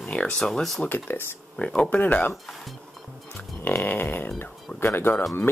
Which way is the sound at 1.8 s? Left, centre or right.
Left.